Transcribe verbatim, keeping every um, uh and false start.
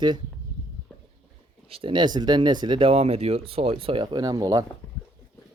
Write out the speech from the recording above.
İşte nesilden nesile devam ediyor. Soy, soyak önemli olan.